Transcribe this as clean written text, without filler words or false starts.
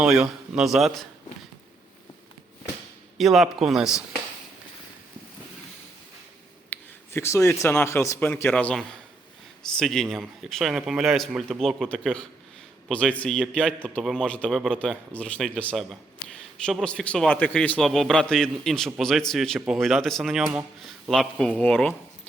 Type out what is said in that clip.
Назад і лапку вниз. Фіксується нахил спинки разом з сидінням. Якщо я не помиляюсь, в мультиблоку таких позицій є 5, тобто ви можете вибрати зручний для себе. Щоб розфіксувати крісло або обрати іншу позицію чи погойдатися на ньому, лапку вгору.